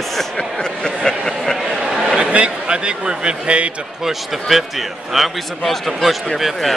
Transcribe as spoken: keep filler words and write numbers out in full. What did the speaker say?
I think I think we've been paid to push the fiftieth. Aren't we supposed to push the fiftieth?